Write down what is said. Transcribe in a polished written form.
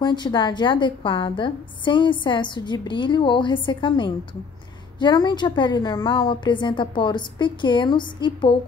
Quantidade adequada, sem excesso de brilho ou ressecamento. Geralmente a pele normal apresenta poros pequenos e pouco